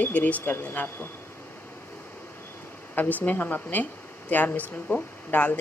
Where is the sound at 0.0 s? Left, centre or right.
Left.